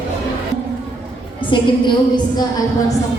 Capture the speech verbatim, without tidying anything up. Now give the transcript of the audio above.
Second group വിശുദ്ധ അൽഫോൻസാമ്മ.